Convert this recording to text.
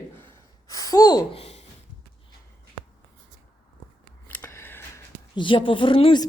Фу! Я повернусь.